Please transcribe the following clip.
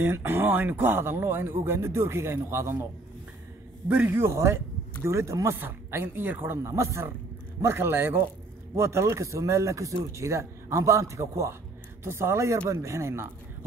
Aynu ku hadalno, aynu ogaano doorkayga, aynu qaadano. Berigii hore dowladda Masar aynu in yar ka odhanaa. Masar marka la eego waa dalalka Somaliland ka soo horjeeda amba antiga ku ah. Tusaale yar baan bixinaynaa.